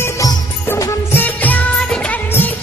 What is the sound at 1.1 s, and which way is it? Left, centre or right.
Music of bollywood, left.